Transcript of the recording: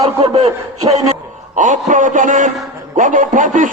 করবে সেই আপনারা জানেন, গত 25।